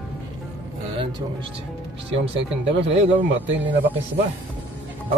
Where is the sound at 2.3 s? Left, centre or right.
Right.